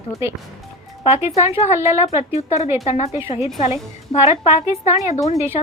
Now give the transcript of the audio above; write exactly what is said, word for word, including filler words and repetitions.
होते. पाकिस्तानच्या हल्ल्याला प्रत्युत्तर देताना ते शहीद झाले. भारत पाकिस्तान या दोन देशात.